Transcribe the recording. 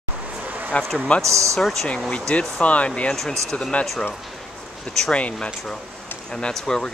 After much searching, we did find the entrance to the metro, the train metro, and that's where we're